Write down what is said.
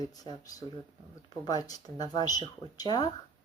Абсолютно. От побачите, на ваших очах.